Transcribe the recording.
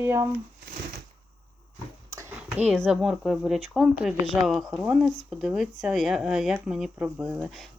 І за морквою бурячком прибіжав охоронець подивитися, як мені пробили.